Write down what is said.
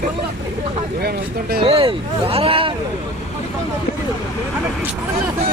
ఏయ్, రారా.